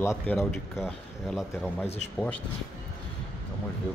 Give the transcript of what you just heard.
Lateral de cá é a lateral mais exposta. Vamos ver.